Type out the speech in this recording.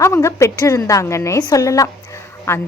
அவங்க பெற்றிருந்தாங்கன்னே சொல்லலாம். அந்த